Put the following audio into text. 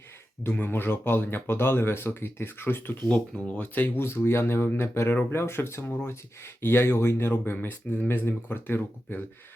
Думаю, може, опалення подали високий тиск, щось тут лопнуло. Оцей вузол я не переробляв ще в цьому році, і я його і не робив. Ми з ним квартиру купили.